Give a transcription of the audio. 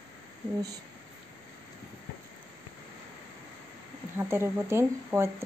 হাতের উপর 3 35।